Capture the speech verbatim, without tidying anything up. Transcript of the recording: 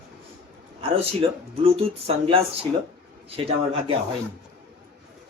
আরও ছিল Bluetooth sunglass ছিল, সেটা আমার ভাগ্যে হয়নি।